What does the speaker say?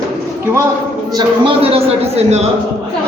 किंवा चकमा देण्यासाठी सैन्याला.